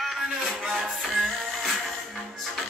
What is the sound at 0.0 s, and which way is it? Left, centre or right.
Music, centre.